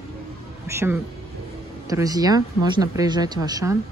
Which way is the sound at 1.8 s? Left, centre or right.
Centre.